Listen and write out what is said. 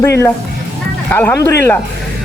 আলহামদুলিল্লাহ, আলহামদুলিল্লাহ।